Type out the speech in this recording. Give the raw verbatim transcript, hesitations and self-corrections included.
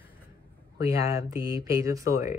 We have the Page of Swords.